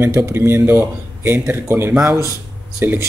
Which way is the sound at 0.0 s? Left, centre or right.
Right.